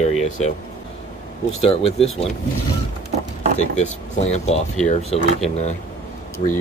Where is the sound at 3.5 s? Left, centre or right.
Left.